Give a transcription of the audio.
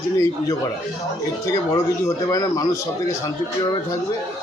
জন্য এই পুজো করা, এর থেকে বড় কিছু হতে পারে না। মানুষ সব থেকে শান্তিপ্রিয়ভাবে থাকবে।